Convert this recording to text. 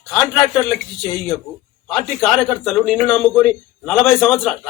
కాంట్రాక్టర్లకి చేయకు. పార్టీ కార్యకర్తలు నిన్ను నమ్ముకొని 40 సంవత్సరాలు.